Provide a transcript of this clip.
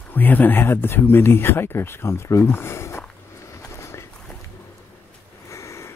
We haven't had too many hikers come through.